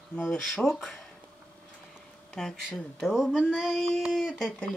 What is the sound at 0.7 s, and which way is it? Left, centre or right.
Speech, centre.